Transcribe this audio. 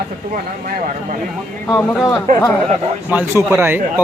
हा मग हा. माल सुपर आहे.